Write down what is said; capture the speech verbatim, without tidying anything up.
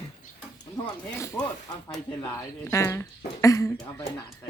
มันห่อนแห้งโพดเอาไฟใส่หลายเลย อ่า เอาไปหนาใส่